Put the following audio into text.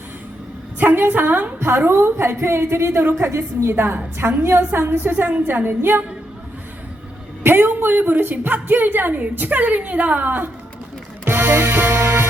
장려상 바로 발표해 드리도록 하겠습니다. 장려상 수상자는요, 배용을 부르신 박길자님 축하드립니다. 네.